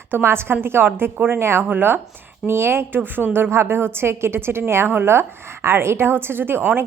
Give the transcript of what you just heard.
তো মাঝখান থেকে অর্ধেক করে নেওয়া হলো, নিয়ে একটু সুন্দরভাবে হচ্ছে কেটে ছেটে নেওয়া হলো। আর এটা হচ্ছে যদি অনেক